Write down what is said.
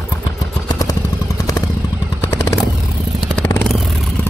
(no speech)